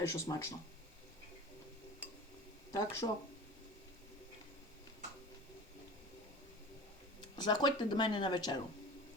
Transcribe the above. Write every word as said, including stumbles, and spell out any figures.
Що смачно. Так що заходьте до мене на вечеру.